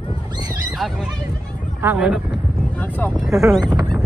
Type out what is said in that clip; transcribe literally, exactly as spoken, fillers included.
Hang man.